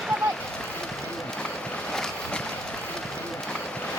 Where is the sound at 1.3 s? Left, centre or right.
Centre.